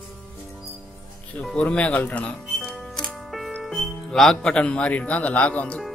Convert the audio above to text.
So பொறுமையாக கழட்டணும். Lock button மாதிரி இருக்கும், அந்த லாக்கை வந்து